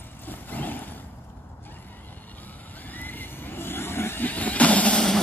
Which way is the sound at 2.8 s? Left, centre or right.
Left.